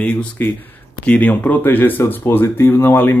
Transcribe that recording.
Amigos que queriam proteger seu dispositivo, não alimentar.